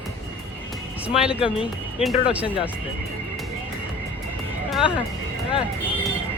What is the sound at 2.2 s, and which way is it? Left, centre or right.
Speech, centre.